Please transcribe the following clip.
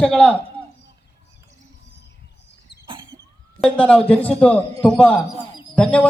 ನಾವು ಜನಿಸಿದ್ದು ತುಂಬಾ ಧನ್ಯವಾದ.